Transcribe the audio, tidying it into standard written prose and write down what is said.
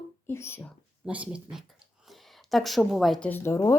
І все, на смітник. Так що бувайте здорові.